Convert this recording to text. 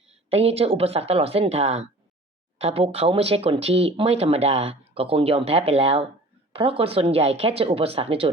แต่ยังเจออุปสรรคตลอดเส้นทาง ถ้าพวกเขาไม่ใช่คนที่ไม่ธรรมดาก็คงยอมแพ้ไปแล้ว เพราะคนส่วนใหญ่แค่เจออุปสรรคในจุด